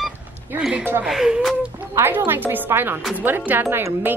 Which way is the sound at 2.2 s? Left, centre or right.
Right.